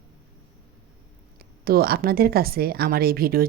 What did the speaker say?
তো আপনাদের কাছে আমার এই ভিডিও।